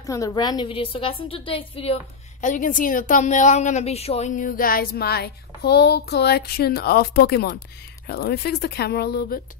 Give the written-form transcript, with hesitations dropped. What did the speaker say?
Another brand new video. So guys, in today's video, as you can see in the thumbnail, I'm gonna be showing you guys my whole collection of Pokemon. Right, let me fix the camera a little bit.